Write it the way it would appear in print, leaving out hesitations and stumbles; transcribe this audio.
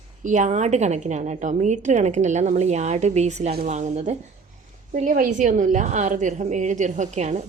Yard കണക്കിനാണ് കേട്ടോ, metre കണക്കിനല്ല, നമ്മൾ yard ബേസിലാണ് വാങ്ങുന്നത്. വലിയ പൈസയൊന്നുമില്ല, 6 ദിർഹം 7 ദിർഹമൊക്കെയാണ്.